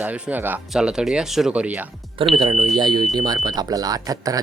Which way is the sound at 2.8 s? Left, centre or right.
Right.